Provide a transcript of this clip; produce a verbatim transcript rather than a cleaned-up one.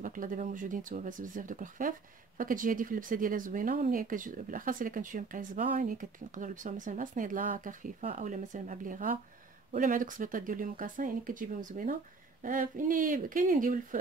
تبارك الله دابا موجودين توابات بزاف دوك الخفاف، فكتجي هذه في اللبسه ديالها زوينة، وملي كتجي بالأخص الا كانت شوية مقيزبه، يعني كنقدروا نلبسوها مثلا مع صنيدله هكا خفيفة، اولا مثلا مع بليغة، ولا مع دوك الصبيطات ديال les mocassins، يعني كتجي بهم زوينة. آه يعني كاينين ديال.